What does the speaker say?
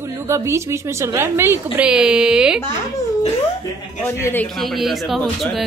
गुल्लू का बीच बीच में चल रहा है मिल्क ब्रेक। और ये देखिए, ये इसका हो चुका है।